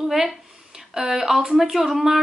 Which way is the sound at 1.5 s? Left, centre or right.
Centre.